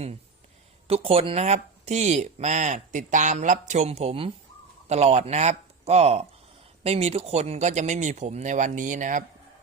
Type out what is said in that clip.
ทุกคนนะครับที่มาติดตามรับชมผม ตลอดนะครับ ก็ ไม่มีทุกคนก็จะไม่มีผมในวันนี้นะครับ